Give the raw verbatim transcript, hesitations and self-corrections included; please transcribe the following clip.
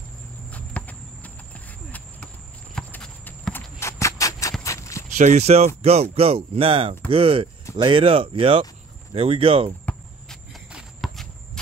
Show yourself. Go, go. Now. Good. Lay it up. Yep. There we go.